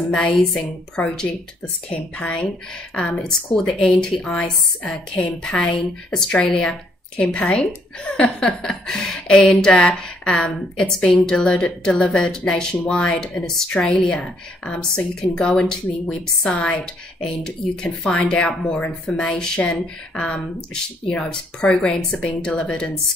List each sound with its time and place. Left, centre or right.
0.1 s speech: centre
2.4 s a woman's voice: centre